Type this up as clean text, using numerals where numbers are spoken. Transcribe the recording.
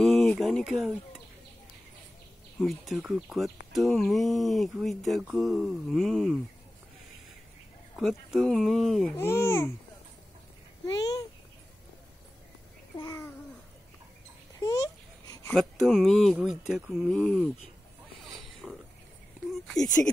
মেঘ আনিকা, ওই দেখো কত মেঘ, ওই দেখো, কত মেঘ, কত মেঘ, ওই দেখো মেঘ।